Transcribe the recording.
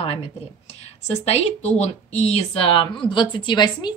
Диаметре. Состоит он из 28